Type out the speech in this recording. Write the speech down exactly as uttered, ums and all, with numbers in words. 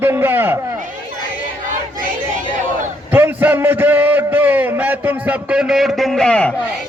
दूंगा। तुम सब मुझे वोट दो, मैं तुम सबको नोट दूंगा।